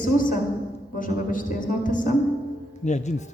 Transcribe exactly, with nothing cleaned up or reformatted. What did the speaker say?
Ісуса. Боже, вибачте, я знов те саме. Не, одиннадцать.